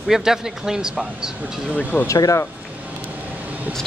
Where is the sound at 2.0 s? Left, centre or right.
Left.